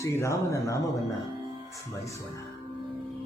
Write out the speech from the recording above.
ಶ್ರೀರಾಮನ ನಾಮವನ್ನು ಸ್ಮರಿಸೋಣ.